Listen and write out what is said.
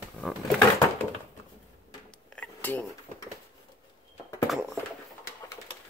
Ding. Come on.